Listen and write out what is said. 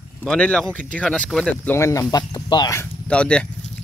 Vanilla-ko kiti ka·na sikgipade bilongen nambatgipa. Da·ode.